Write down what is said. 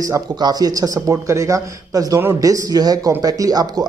आपको काफ़ी अच्छा सपोर्ट करेगा। प्लस दोनों डिस्क जो है कॉम्पैक्टली आपको